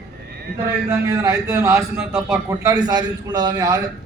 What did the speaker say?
ఇతర విధంగా ఏదైనా అయితే ఆశ తప్ప కొట్లాడి సాధించుకుండాలని.